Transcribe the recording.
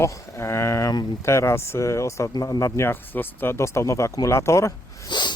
Teraz na dniach dostał nowy akumulator.